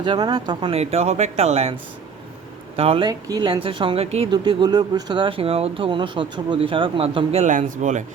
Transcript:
যাবে না, তখন এটা হবে একটা লেন্স। তাহলে কি লেন্সের সংজ্ঞা কি? দুটি গোলীয় পৃষ্ঠ দ্বারা সীমাবদ্ধ কোনো স্বচ্ছ প্রতিসারক মাধ্যমকে লেন্স বলে।